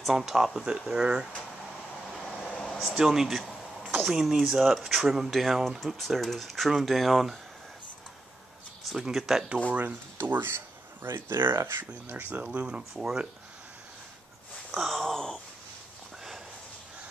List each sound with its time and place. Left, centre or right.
0.1 s speech: centre
2.0 s vehicle: centre
2.5 s air conditioning: centre
2.8 s speech: centre
9.1 s speech: centre
9.7 s speech: right
10.2 s speech: right
12.2 s speech: right; by 13.3 s centre
14.7 s wail: centre